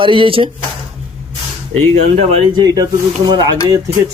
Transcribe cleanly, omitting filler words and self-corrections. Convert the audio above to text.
বাড়ি যাইছে? এই গানটা বাড়িয়েছে, এটা তো তোমার আগে থেকে।